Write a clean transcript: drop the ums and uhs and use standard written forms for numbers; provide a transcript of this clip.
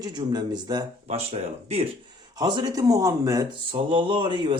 Cümlemizle başlayalım. 1. Hazreti Muhammed sallallahu aleyhi ve